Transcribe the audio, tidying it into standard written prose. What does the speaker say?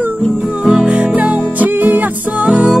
Não te assombres.